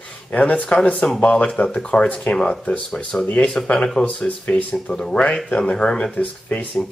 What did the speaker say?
And it's kind of symbolic that the cards came out this way. So the Ace of Pentacles is facing to the right and the Hermit is facing